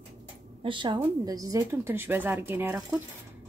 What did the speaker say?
እሺ፣ አሁን እንደዚህ ዘይቱን ትንሽ በዛ አድርጌ ነው ያደረኩት።